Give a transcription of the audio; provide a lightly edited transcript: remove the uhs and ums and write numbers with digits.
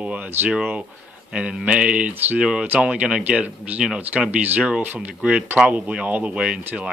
0, and in May it's 0. It's only going to get, you know, it's going to be 0 from the grid probably all the way until